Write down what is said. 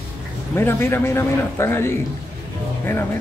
Mira, mira, mira, mira, están allí. Mira, mira.